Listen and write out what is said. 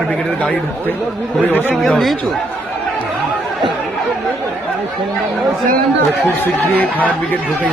ব্রিগেডের গাড়ি ঢুকতে খুবই অসুবিধা হচ্ছে। খুব শীঘ্রই ফায়ার ব্রিগেড ঢুকে।